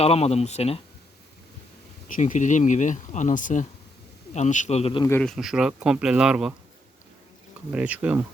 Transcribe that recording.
Alamadım bu sene. Çünkü dediğim gibi anası yanlışlıkla öldürdüm. Görüyorsun şura komple larva. Kameraya çıkıyor mu?